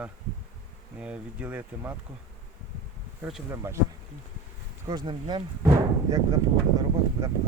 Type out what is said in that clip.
Відділити матку. Коротше, будемо бачити. З кожним днем, як будемо проводити роботу, будемо.